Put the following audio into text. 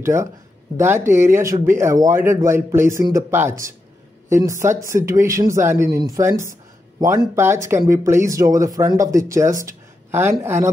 That area should be avoided while placing the patch. In such situations and in infants, one patch can be placed over the front of the chest and another